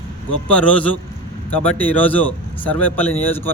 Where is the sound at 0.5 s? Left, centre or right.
Centre.